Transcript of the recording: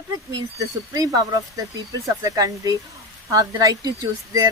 Republic means the supreme power of the peoples of the country have the right to choose their